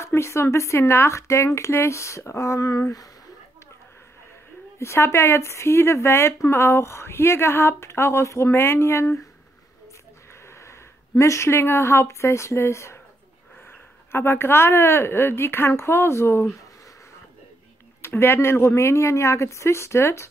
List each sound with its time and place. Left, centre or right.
0.0 s speech: left
4.7 s speech: left
8.5 s speech: left
10.4 s speech: left
18.0 s speech: left